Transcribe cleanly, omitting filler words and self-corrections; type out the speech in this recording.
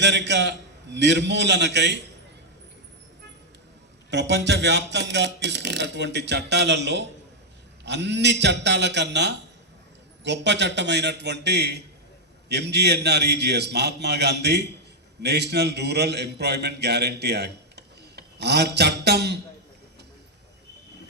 పేదరిక నిర్మూలనకై ప్రపంచవ్యాప్తంగా తీసుకున్నటువంటి చట్టాలలో అన్ని చట్టాల కన్నా గొప్ప చట్టమైనటువంటి MGNREGS, Mahatma Gandhi National Rural Employment Guarantee Act. ఆ చట్టం.